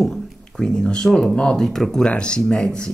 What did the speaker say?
Quindi non solo modo di procurarsi i mezzi.